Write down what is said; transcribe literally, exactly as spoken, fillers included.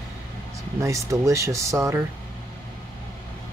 Some nice delicious solder.